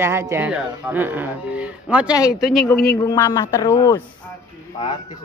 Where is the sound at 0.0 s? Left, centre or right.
Centre.